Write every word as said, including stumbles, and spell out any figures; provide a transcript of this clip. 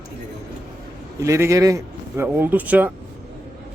İleri geri ve oldukça.